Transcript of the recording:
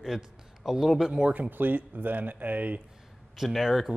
It's a little bit more complete than a generic